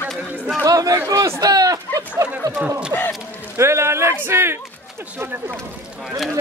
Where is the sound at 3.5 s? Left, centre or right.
Right.